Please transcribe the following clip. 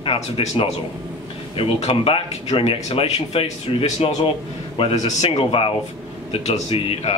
Out of this nozzle. It will come back during the exhalation phase through this nozzle, where there's a single valve that does the